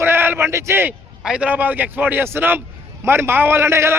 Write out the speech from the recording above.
కూరగాయలు పండించి హైదరాబాద్కి ఎక్స్పోర్ట్ చేస్తున్నాం. మరి మా వల్లనే కదా.